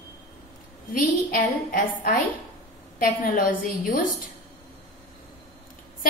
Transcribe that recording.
VLSI technology used.